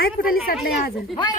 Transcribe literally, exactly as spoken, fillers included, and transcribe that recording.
नाही कुठं निसटलंय अजून.